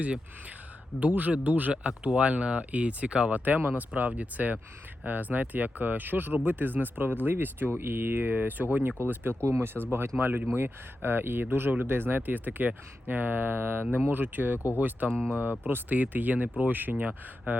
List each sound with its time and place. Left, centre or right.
0.9 s speech: right
9.0 s speech: right
9.4 s speech: right
9.8 s speech: right